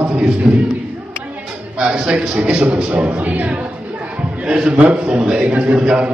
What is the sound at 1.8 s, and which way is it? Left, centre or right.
A man's voice, right.